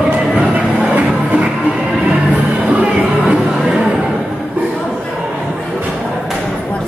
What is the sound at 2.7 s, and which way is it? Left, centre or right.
Music, right.